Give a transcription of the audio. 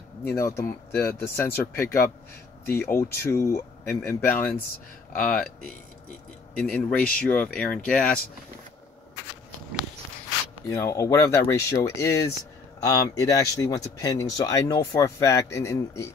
You know, the sensor pick up the O2 imbalance in ratio of air and gas, you know, or whatever that ratio is. It actually went to pending. So I know for a fact, and